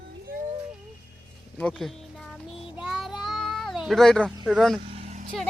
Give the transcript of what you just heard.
Okay, ఇట్రా ఇట్రా ఇట్రా.